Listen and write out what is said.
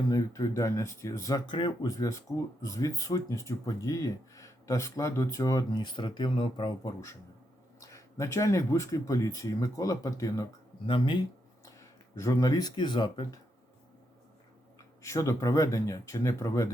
Відповідальності закрив у зв'язку з відсутністю події та складу цього адміністративного правопорушення. Начальник Буської поліції Микола Патинок на мій журналістський запит щодо проведення чи не проведення.